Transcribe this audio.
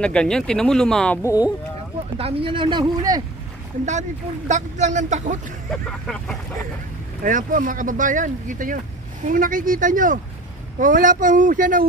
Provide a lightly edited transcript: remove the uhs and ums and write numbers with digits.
Na ganyan, tinan mo lumabo oh. Ayan po, ang dami niya na nahuli. Ang dami po, dakot lang ng takot. Ayan po mga kababayan, kita nyo. Kung nakikita nyo, oh, wala pa ho siya.